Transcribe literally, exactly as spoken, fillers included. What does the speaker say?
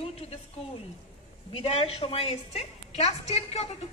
To the school. বিদায়ের সময় এসছে। ক্লাস টেন কে অত।